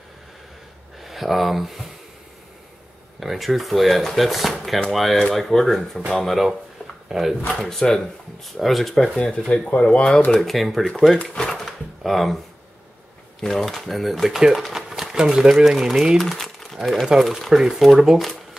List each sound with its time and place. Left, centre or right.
1.0 s speech: centre
3.2 s speech: centre
7.4 s speech: centre
8.5 s speech: centre
9.5 s speech: left
10.4 s speech: centre
11.3 s drawer open or close: centre
13.4 s speech: centre
16.2 s a sound: centre
16.8 s speech: centre